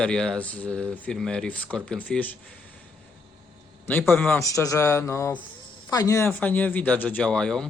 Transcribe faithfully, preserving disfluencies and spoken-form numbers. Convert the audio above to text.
Z firmy Reef Scorpion Fish. No i powiem Wam szczerze, no fajnie, fajnie widać, że działają.